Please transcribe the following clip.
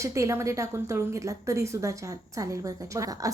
असे तेलामध्ये टाकून तळून घेतला तरीसुद्धा चालेल बरं का. बघा.